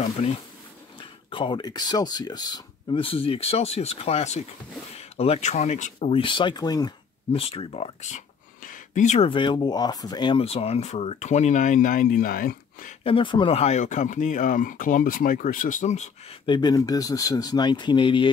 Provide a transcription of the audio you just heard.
Company called Xcelsius. And this is the Xcelsius Classic Electronics Recycling Mystery Box. These are available off of Amazon for $29.99, and they're from an Ohio company, Columbus Microsystems. They've been in business since 1988.